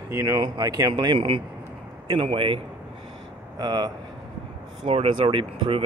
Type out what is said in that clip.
You know, I can't blame them in a way. Florida's already proven.